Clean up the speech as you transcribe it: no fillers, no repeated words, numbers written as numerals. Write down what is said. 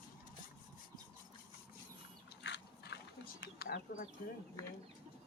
좀 식히면 나을 것 같아, 이게.